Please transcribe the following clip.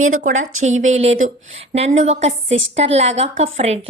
మీద కూడా చెయ్యి వేయలేదు. నన్ను ఒక సిస్టర్ లాగా, ఒక ఫ్రెండ్.